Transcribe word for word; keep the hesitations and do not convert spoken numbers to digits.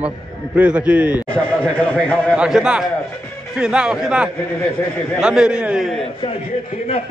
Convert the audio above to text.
Empresa aqui. Aqui na final, aqui na, na Meirinha aí.